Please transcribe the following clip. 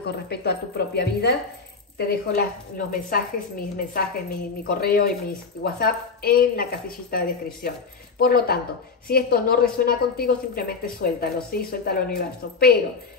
Con respecto a tu propia vida, te dejo los mensajes, mis mensajes, mi correo y mis WhatsApp en la casillita de descripción. Por lo tanto, si esto no resuena contigo, simplemente suéltalo, sí, suéltalo al universo. Pero